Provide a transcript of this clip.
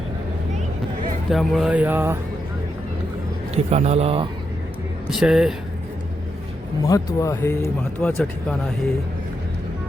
त्यामुळं या ठिकाणाला अतिशय महत्त्व आहे, महत्त्वाचं ठिकाण आहे.